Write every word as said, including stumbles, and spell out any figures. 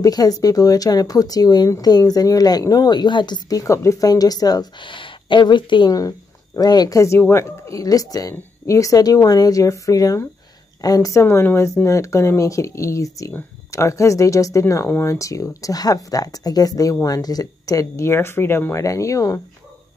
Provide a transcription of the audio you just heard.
Because people were trying to put you in things and you're like, no, you had to speak up, defend yourself, everything, right? Because you were, listen, you said you wanted your freedom and someone was not gonna make it easy, or 'cause they just did not want you to have that. I guess they wanted your freedom more than you.